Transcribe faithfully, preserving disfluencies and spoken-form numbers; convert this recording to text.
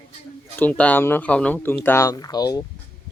ตูมตามนะครับ น้องตูมตามเขา